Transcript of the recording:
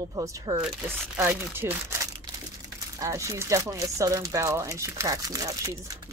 Post her this YouTube. She's definitely a Southern belle, and she cracks me up. She's